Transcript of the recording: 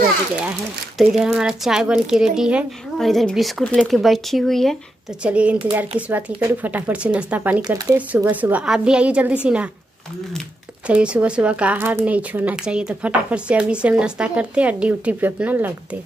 बज गया है। तो इधर हमारा चाय बन के रेडी है और इधर बिस्कुट लेके बैठी हुई है। तो चलिए इंतज़ार किस बात की करूँ, फटाफट से नाश्ता पानी करते हैं सुबह सुबह। आप भी आइए जल्दी से ना। चलिए सुबह सुबह का आहार नहीं छोड़ना चाहिए, तो फटाफट से अभी से हम नाश्ता करते हैं और ड्यूटी पे अपना लगते।